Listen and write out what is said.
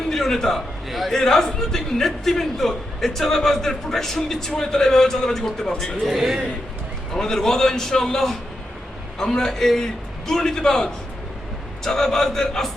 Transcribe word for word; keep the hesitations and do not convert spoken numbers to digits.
কেন্দ্রীয় নেতা, এই রাজনৈতিক নেতৃবৃন্দ এই চাঁদাবাজদের প্রোটেকশন দিচ্ছে বলে তারা এভাবে চাঁদাবাজি করতে পারছে। আমাদের ওয়াদা ইনশাআল্লাহ, আমরা এই দুর্নীতিবাজ চাঁদাবাজদের।